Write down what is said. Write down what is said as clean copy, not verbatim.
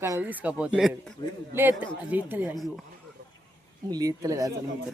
తీసుకపోతలేడు. లేత్తలేదు, అయ్యో లేత్తలేదు అసలు.